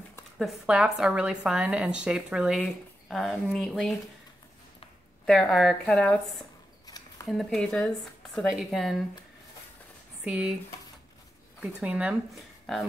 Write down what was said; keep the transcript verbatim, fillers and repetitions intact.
The flaps are really fun and shaped really um, neatly. There are cutouts in the pages so that you can see between them. Um,